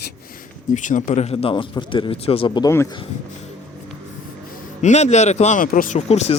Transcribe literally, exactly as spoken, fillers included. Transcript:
Дівчина переглядала квартири від цього забудовника. Не для реклами, просто в курсі.